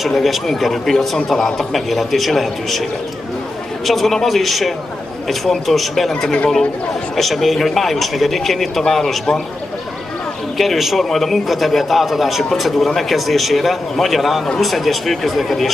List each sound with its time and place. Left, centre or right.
0.0 s a man's voice: centre
3.8 s a man's voice: centre
6.2 s speech: left
7.2 s a man's voice: centre
10.6 s a man's voice: centre